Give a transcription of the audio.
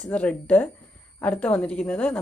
Red. അടുത്ത് വന്നിരിക്കുന്നത്.